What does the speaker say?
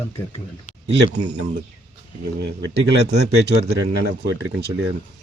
கேட்க வேண்டும். இல்லை, நம்ம வெற்றி கழகத்தை தான் பேச்சுவார்த்தை 2 நாளாக போயிட்டுருக்குன்னு சொல்லி.